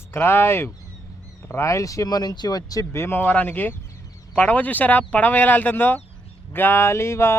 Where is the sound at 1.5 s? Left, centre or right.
Left.